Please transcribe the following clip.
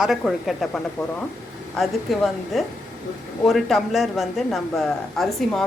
கார கொழுக்கட்டை பண்ண போகிறோம். அதுக்கு வந்து ஒரு டம்ளர் வந்து நம்ம அரிசி மாவு.